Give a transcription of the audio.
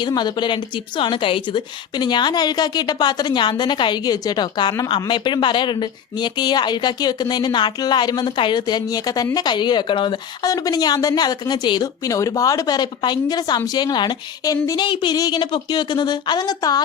അതുപോലെ 2 ചിപ്സും ആണ് കഴിച്ചത്. പിന്നെ ഞാൻ അഴുക്കാക്കിയിട്ട പാത്രം ഞാൻ തന്നെ കഴുകി വെച്ചു കേട്ടോ. കാരണം അമ്മ എപ്പോഴും പറയാറുണ്ട്, നീയൊക്കെ ഈ അഴുക്കാക്കി വെക്കുന്നതിന് നാട്ടിലുള്ള ആരും വന്ന് കഴുകത്തില്ല, നീയൊക്കെ തന്നെ കഴുകി വെക്കണമെന്ന്. അതുകൊണ്ട് പിന്നെ ഞാൻ തന്നെ അതൊക്കെ അങ്ങ് ചെയ്തു. പിന്നെ ഒരുപാട് പേരെ ഇപ്പൊ ഭയങ്കര സംശയങ്ങളാണ്, എന്തിനാ ഈ പിരി ഇങ്ങനെ പൊക്കി വെക്കുന്നത്, അതങ്ങ്.